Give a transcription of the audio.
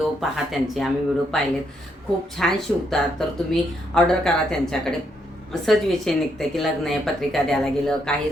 पहा त्यांचे, आम्ही व्हिडिओ पाहिलेत, खूप छान शिवतात. तर तुम्ही ऑर्डर करा त्यांच्याकडे. सहज विषय निघते की लग्न आहे, पत्रिका द्यायला गेलं काही.